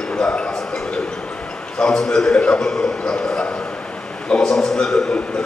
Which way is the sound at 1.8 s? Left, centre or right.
Centre.